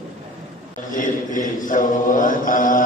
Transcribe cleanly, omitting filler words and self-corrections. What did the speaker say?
Itipi so